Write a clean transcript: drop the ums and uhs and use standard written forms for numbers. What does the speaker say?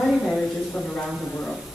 Money managers from around the world.